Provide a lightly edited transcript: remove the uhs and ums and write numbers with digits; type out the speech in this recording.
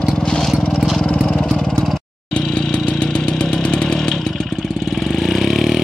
(no speech)